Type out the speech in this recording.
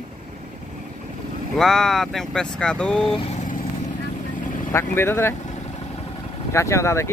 Lá tem um pescador. Tá com medo, André? Já tinha andado aqui?